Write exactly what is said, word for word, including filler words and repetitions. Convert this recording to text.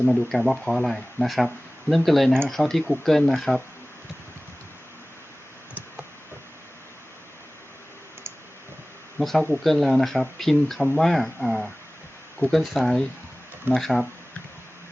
มาดูกันว่าเพราะอะไรนะครับ เริ่มกันเลยนะฮะเข้าที่ Google นะครับ เมื่อเข้า Google แล้วนะครับ พิมพ์คำว่า Google Sites นะครับ